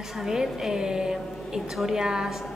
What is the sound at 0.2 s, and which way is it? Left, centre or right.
A woman's voice, centre.